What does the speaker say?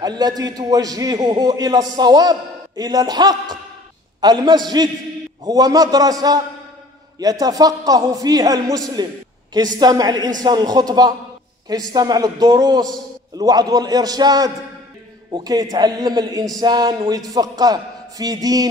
التي توجهه إلى الصواب، إلى الحق. المسجد هو مدرسة يتفقه فيها المسلم، كيستمع الإنسان الخطبة، كيستمع للدروس، الوعظ والإرشاد، وكيتعلم الإنسان ويتفقه في.